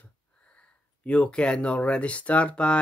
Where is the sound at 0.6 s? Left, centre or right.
Left.